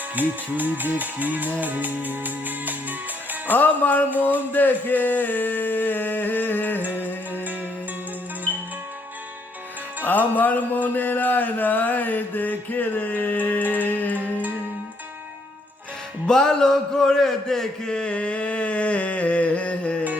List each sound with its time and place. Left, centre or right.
0.2 s speech: right
3.4 s music: left
6.8 s music: right
10.0 s music: left
16.2 s a man's voice: centre